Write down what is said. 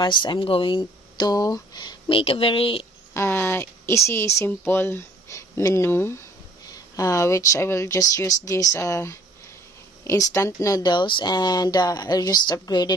I'm going to make a very easy, simple menu, which I will just use this instant noodles, and I just upgraded.